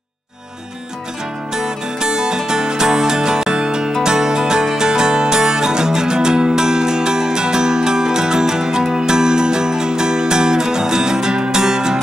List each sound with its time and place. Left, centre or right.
1.5 s music: right